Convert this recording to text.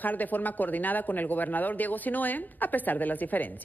De forma coordinada con el gobernador Diego Sinhue, a pesar de las diferencias.